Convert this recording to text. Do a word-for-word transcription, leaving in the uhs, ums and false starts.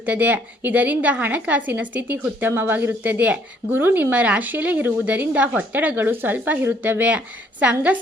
ಇದರಿಂದ ಹಣಕಾಸಿನ ಸ್ಥಿತಿ ಉತ್ತಮವಾಗಿರುತ್ತದೆ. ಗುರು ನಿಮ್ಮ ರಾಶಿಯಲ್ಲೇ ಇರುವುದರಿಂದ ಒತ್ತಡಗಳು ಸ್ವಲ್ಪ ಇರುತ್ತವೆ. ಸಂಘ.